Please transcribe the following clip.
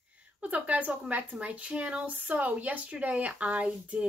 What's up, guys? Welcome back to my channel. So yesterday I did